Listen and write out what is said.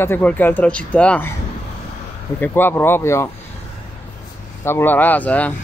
Andate qualche altra città, perché qua proprio tabula rasa, eh.